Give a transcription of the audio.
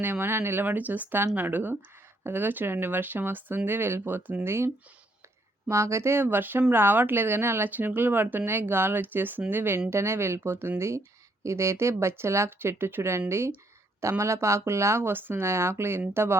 అని నిలబడి చూస్తా అన్నాడు. అదిగో చూడండి, వర్షం వస్తుంది, వెళ్ళిపోతుంది. మాకైతే వర్షం రావట్లేదు కానీ అలా చినుకులు పడుతున్నాయి, గాలి వచ్చేస్తుంది, వెంటనే వెళ్ళిపోతుంది. ఇదైతే బచ్చలాకు చెట్టు చూడండి, తమలపాకుల్లాగా వస్తున్నాయి ఆకులు, ఎంత.